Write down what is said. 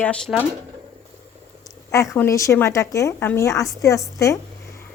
আসলাম। এখন এই সেমাইটাকে আমি আস্তে আস্তে